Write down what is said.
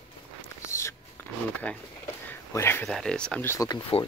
Okay, whatever that is. I'm just looking for